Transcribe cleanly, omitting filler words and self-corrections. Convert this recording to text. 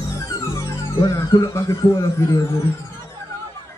Well, I pull up back the pole of videos with it.